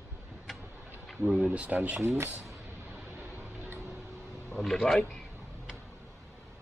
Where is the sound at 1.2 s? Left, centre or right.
Right.